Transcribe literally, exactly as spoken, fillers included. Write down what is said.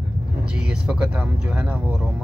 जी इस वक्त हम जो है ना वो रोमा।